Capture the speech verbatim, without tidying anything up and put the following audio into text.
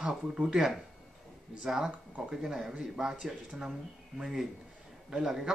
Hợp với túi tiền. Giá của cái cái này nó chỉ ba triệu chín trăm năm mươi nghìn. Đây là cái góc.